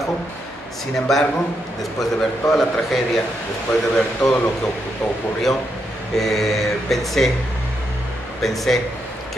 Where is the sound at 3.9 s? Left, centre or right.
Centre.